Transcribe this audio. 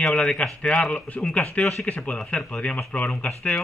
Habla de castearlo. Un casteo sí que se puede hacer. Podríamos probar un casteo.